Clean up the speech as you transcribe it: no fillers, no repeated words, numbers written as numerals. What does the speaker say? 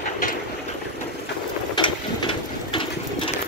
(no speech)